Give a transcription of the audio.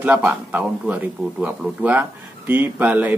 8 tahun 2022 di Balai